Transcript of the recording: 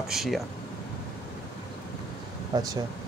আচ্ছা।